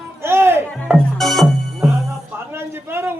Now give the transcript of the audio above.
ஏய், நாங்க 15 பேரும்.